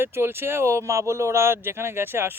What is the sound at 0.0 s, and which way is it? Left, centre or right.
A man's voice, right.